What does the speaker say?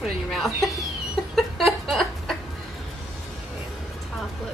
Put it in your mouth. Okay, and then the top lip.